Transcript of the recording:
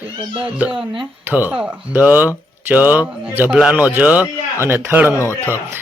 દ, ચ અને થ. દ, ચ, જબલાનો જ અને થળનો થ.